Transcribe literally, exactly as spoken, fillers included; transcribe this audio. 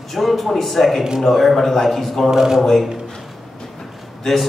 June twenty-second, you know, everybody like he's going up in weight, this.